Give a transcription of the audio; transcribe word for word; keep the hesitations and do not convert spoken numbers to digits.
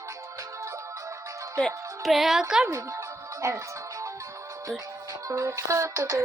B PHK mı? Evet.